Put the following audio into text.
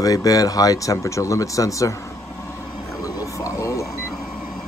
A bad high temperature limit sensor, and we will follow along.